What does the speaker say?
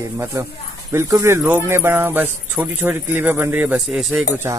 मतलब बिल्कुल भी लोग नहीं बनाना, बस छोटी छोटी क्लिपें बन रही है, बस ऐसे ही कुछ।